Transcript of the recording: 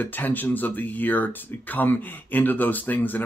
The tensions of the year to come into those things, and